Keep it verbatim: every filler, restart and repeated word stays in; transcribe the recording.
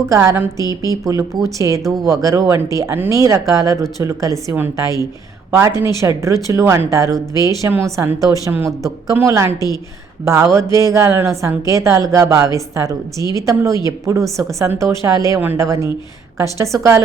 కారం, తీపి, పులుపు, చేదు, ఒగరు వంటి అన్ని రకాల రుచులు కలిసి ఉంటాయి. వాటిని షడ్రుచులు అంటారు. ద్వేషము, సంతోషము, దుఃఖము లాంటి భావోద్వేగాలను సంకేతాలుగా భావిస్తారు. జీవితంలో ఎప్పుడూ సుఖ సంతోషాలే ఉండవని, కష్టసుఖాలు.